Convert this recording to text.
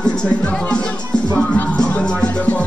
Take the 100, 5 of the night before.